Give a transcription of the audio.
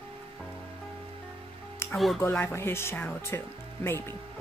I will go live on his channel too, maybe.